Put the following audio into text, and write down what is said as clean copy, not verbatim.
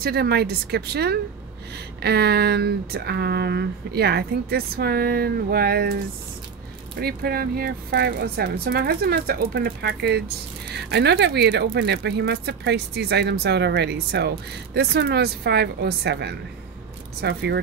In my description. And yeah, I think this one was, what do you put on here? 507. So my husband must have opened the package. I know that we had opened it, but he must have priced these items out already. So this one was 507. So if you were